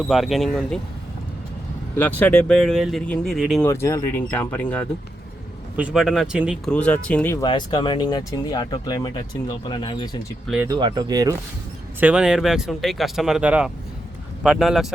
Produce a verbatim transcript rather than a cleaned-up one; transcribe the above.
Bargaining ఉంది. లక్ష డెబ్బై ఏడు వేలు తిరిగింది. Reading original, reading tampering కాదు. పుష్ బటన్ వచ్చింది, క్రూజ్ వచ్చింది, వాయిస్ కమాండింగ్ వచ్చింది, ఆటో క్లైమేట్ వచ్చింది. లోపల నావిగేషన్ చిప్ లేదు. Auto gear, seven air bags ఉంటాయి. కస్టమర్ ధర పద్నాలుగు లక్షల.